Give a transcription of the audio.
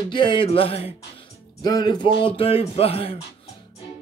Daylight, 34, 35.